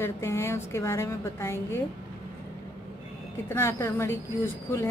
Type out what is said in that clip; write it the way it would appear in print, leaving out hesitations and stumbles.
करते हैं उसके बारे में बताएंगे। कितना टर्मरिक यूजफुल।